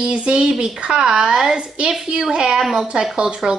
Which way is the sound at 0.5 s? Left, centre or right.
Centre.